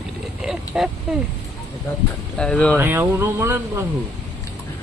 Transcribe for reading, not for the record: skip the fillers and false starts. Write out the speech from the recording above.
અહીંયા આવું ન મળે ને પાછું.